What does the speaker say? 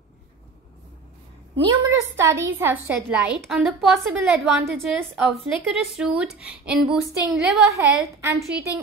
Numerous studies have shed light on the possible advantages of licorice root in boosting liver health and treating